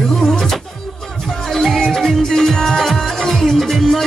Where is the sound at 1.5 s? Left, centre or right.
Centre.